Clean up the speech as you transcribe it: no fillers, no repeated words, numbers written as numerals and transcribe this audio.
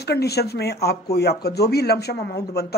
conditions में आपको या आपका जो भी lump sum amount बनता